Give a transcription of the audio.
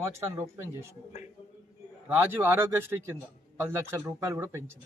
సంవత్సరం లోపు మేము చేసినాం. రాజీవ్ ఆరోగ్యశ్రీ కింద 10 లక్షల రూపాయలు కూడా పెంచింది.